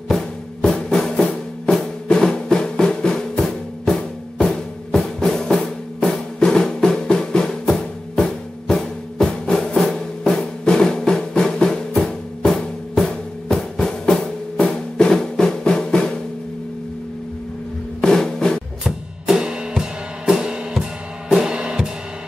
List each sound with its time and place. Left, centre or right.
0.1 s music: centre
10.4 s drum: centre
12.0 s music: centre
12.9 s drum: centre
18.0 s music: centre
18.9 s drum kit: centre
19.7 s music: centre